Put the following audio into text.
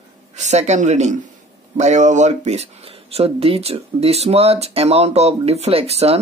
Second reading by our workpiece. So this much amount of deflection.